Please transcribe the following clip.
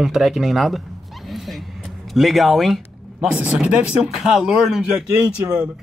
Um track nem nada. É isso aí. Legal, hein? Nossa, isso aqui deve ser um calor num dia quente, mano.